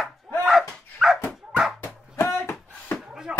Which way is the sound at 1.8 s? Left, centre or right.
Left.